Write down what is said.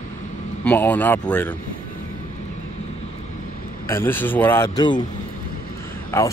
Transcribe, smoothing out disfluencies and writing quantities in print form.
I'm an owner operator. And this is what I do.